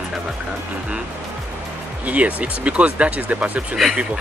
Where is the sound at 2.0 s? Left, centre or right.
Right.